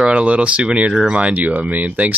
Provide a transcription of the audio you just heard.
Throw in a little souvenir to remind you of me. Thanks.